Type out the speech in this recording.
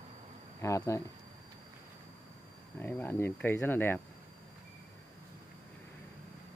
Hạt đấy. Đấy, bạn nhìn cây rất là đẹp.